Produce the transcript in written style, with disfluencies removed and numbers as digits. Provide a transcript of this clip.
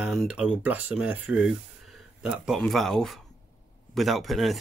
And I will blast some air through that bottom valve without putting anything.